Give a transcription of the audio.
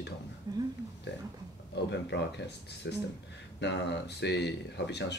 统嘛，对，Open Broadcast System。那所以好比像。